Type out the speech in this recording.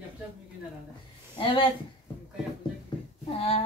Yapacağız bir gün herhalde. Evet. Yufka yapılacak bir gün. Ha.